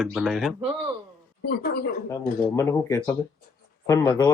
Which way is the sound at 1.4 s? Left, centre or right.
Left.